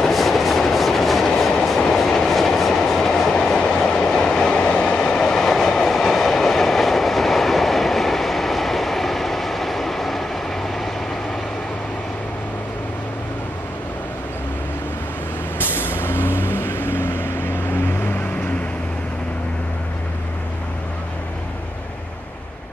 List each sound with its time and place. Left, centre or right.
0.0 s train: centre
15.6 s vehicle: left